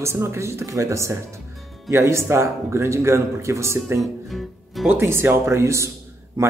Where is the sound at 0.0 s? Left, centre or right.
Right.